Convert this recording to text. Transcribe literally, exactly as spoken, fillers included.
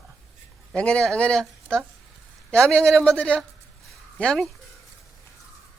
എങ്ങനെയാ എങ്ങനെയാ താ യാമി, എങ്ങനെയാ ഉമ്മ തരിക യാമി?